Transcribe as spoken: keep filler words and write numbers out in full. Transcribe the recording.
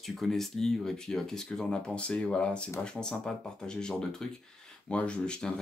Tu connais ce livre et puis euh, qu'est-ce que t'en as pensé, voilà, c'est vachement sympa de partager ce genre de truc. Moi, je, je tiendrai.